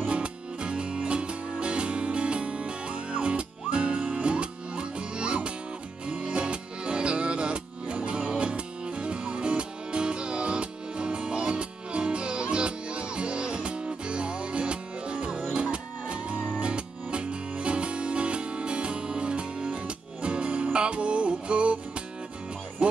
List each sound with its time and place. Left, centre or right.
0.0 s music: right
22.8 s music: right